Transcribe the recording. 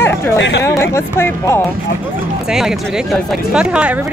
After, like, you know, like, let's play ball. I'm saying, like, it's ridiculous. Like, it's fucking hot. Everybody.